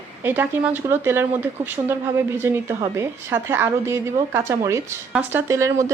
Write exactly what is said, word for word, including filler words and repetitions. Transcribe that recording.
এই টাকি মাছগুলো তেলের মধ্যে খুব সুন্দরভাবে ভেজে নিতে হবে। সাথে আরও দিয়ে দিব কাঁচামরিচ। মাছটা তেলের মধ্যে।